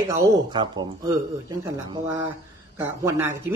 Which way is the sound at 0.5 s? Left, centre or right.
Centre.